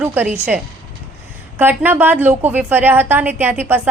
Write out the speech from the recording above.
કરી છે. ઘટના બાદ લોકો વિફર્યા હતા અને ત્યાંથી પસાર.